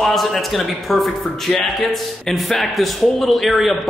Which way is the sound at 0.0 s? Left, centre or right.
Centre.